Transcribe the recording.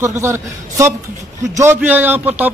सब जो भी है यहाँ पर।